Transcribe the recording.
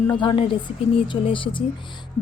অন্য ধরনের রেসিপি নিয়ে চলে এসেছি।